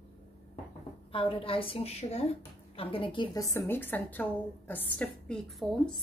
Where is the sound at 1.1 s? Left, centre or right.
Left.